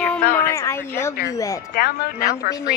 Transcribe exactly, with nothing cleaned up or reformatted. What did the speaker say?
Your phone as a I love projector. You at. Download now for free.